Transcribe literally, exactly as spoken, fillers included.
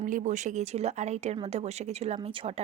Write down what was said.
বসে গিয়েছিলো, আড়াইটের মধ্যে বসে গেছিলো। আমি ছটা।